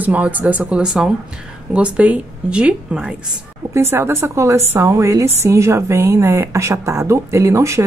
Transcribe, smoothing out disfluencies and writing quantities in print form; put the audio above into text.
Esmaltes dessa coleção, gostei demais. O pincel dessa coleção, ele sim já vem, né, achatado, ele não chega.